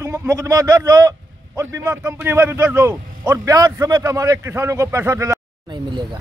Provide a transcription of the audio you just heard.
मुकदमा दर्ज हो और बीमा कंपनी में भी दर्ज हो और ब्याज समेत हमारे किसानों को पैसा दिला। नहीं मिलेगा।